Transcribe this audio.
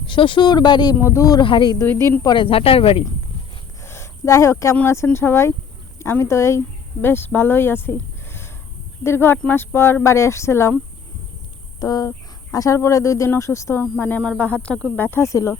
শ্বশুর বাড়ি মধুর হাড়ি, 2 দিন পরে ঝাঁটার বাড়ি। যাই হোক, কেমন আছেন সবাই? আমি তো এই বেশ ভালোই আছি। দীর্ঘ 8 মাস পর বাড়ি আসছিলাম। তো আসার পরে 2 দিন অসুস্থ, মানে আমার বাঁ হাতটা খুব ব্যথা ছিল।